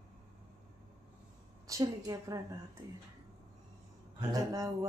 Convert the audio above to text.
छिलके पर डालते हैं। जला हुआ।